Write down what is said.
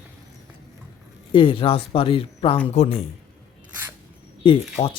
এ রাজবাড়ির প্রাঙ্গণে এ।